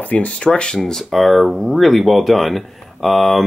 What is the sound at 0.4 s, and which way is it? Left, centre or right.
Speech, left.